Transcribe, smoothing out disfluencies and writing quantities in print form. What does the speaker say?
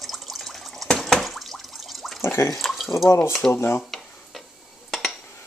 Okay, so the bottle's filled now.